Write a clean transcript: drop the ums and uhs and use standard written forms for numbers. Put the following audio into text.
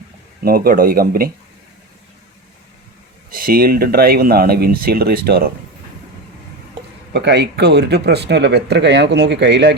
നോക്കട്ടോ, ഈ company shield drive എന്നാണ്, വിൻഷീൽഡ് റീസ്റ്റോറർ. അപ്പോൾ കൈക്ക് ഒരു പ്രശ്നമില്ല. എത്ര കൈ ഞങ്ങൾക്ക് നോക്കി കയ്യിലാക്കി.